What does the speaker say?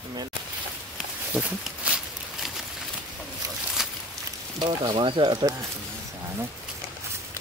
തമാശ. സാധനം.